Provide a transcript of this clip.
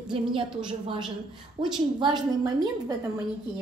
Для меня тоже важен. Очень важный момент в этом манекене.